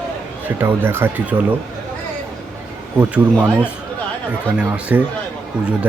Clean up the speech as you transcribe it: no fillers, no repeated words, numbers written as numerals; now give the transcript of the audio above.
সেটাও দেখাচ্ছি, চলো। প্রচুর মানুষ এখানে আসে, পুজো দেয়।